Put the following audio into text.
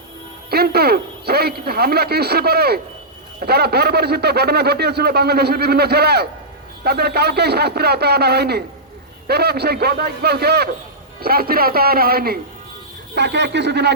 কিন্তু সেই হামলাকে ইস্যু করে যারা বর্বরোচিত ঘটনা ঘটিয়েছিল বাংলাদেশের বিভিন্ন জেলায়, তাদের কাউকেই শাস্তির আওতায় আনা হয়নি এবং সেই গদা ইকবালকেও শাস্তির আওতায় আনা হয়নি। তাকে কিছুদিন আগে।